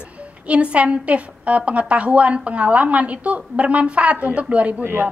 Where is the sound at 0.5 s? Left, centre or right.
Right.